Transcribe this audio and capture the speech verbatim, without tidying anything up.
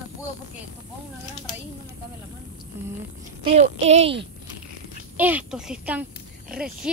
No puedo porque topó una gran raíz y no me cabe la mano. Mm. Pero, ey, estos están recién.